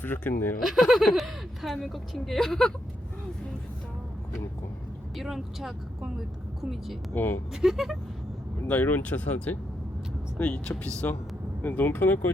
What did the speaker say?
부족했네요. 다음에 꼭 챙겨요. 너무 좋다. 그러니까. 이런 차 갖고 온 거 꿈이지. 어. 나 이런 차 사지? 근데 이 차 비싸. 근데 너무 편할 거.